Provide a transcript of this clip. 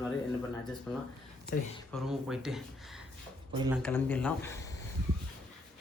என்ன பண்ண அட்ஜஸ்ட் பண்ணலாம். சரி, இப்போ ரூமுக்கு போயிடலாம், கிளம்பிடலாம்.